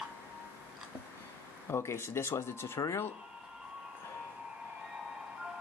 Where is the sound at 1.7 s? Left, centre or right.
Left.